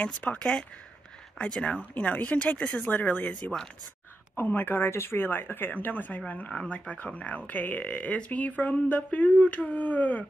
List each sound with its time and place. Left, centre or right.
0.0 s speech: left
1.6 s speech: left
2.3 s speech: left
2.9 s speech: left